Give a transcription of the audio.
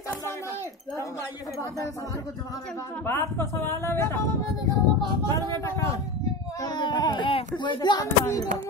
बात को सवाल है बेटा, कर बेटा कर, कर बेटा कर, कोई दिक्कत नहीं।